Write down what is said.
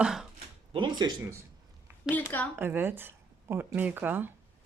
Bunu mu seçtiniz? Milka. Evet. O, Milka.